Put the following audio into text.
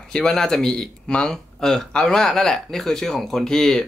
คิดว่าน่าจะมีอีกมั้ง เออเอาเป็นว่านั่นแหละ นี่คือชื่อของคนที่